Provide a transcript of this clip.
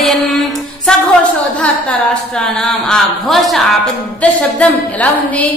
సఘోషోధార్త రాష్ట్రాణం, ఆ ఘోష, ఆ పెద్ద శబ్దం ఎలా ఉంది?